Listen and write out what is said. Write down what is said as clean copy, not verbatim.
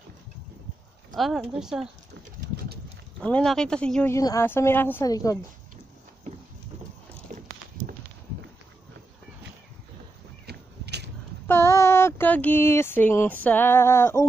Ah, there's a... May nakita si Jojo na asa. May asa sa likod. Pagkagising sa